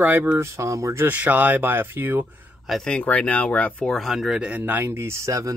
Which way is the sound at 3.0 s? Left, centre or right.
Left.